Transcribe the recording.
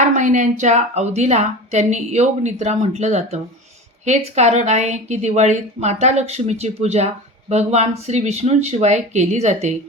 4 महिन्यांच्या अवधीला त्यांनी योग निद्रा म्हटलं जातं. हेच कारण आहे की दिवाळीत माता लक्ष्मीची पूजा भगवान श्री विष्णूंशिवाय केली जाते.